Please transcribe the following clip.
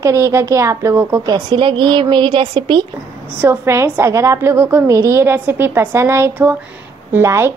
करिएगा कि आप लोगों को कैसी लगी है मेरी recipe. So friends, अगर आप लोगों को मेरी ये रेसिपी पसंद आई तो लाइक।